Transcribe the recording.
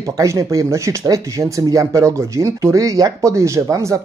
Pokaźnej pojemności 4000 mAh, który, jak podejrzewam, za